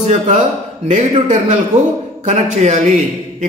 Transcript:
యొక్క నెగిటివ్ టెర్మినల్కు కనెక్ట్ చేయాలి.